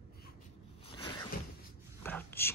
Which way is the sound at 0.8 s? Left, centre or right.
Centre.